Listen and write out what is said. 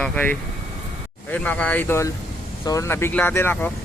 Okay. Ayun mga ka-idol. So nabigla din ako.